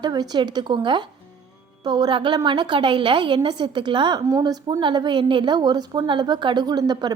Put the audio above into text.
வச்சு எடுத்துக்கோங்க. இப்போ ஒரு அகலமான கடாயில் எண்ணெய் சேர்த்துக்கலாம். 3 ஸ்பூன் அளவு எண்ணெயில் 1 ஸ்பூன் அளவு கடுகு உளுந்த பருப்பு.